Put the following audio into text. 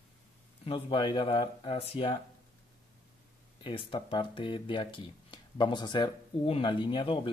Nos va a ir a dar hacia esta parte de aquí. Vamos a hacer una línea doble.